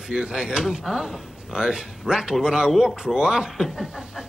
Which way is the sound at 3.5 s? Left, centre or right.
Centre.